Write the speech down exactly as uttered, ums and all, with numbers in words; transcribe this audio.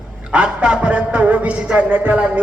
आतापर्यंत ओबीसीच्या नेत्याला.